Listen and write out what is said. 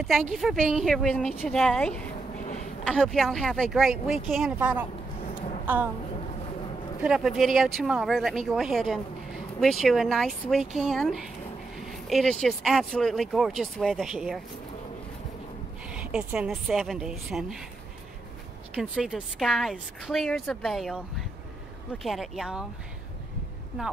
Thank you for being here with me today. I hope y'all have a great weekend. If I don't put up a video tomorrow, let me go ahead and wish you a nice weekend. It is just absolutely gorgeous weather here. It's in the 70s, and you can see the sky is clear as a bell. Look at it, y'all. Not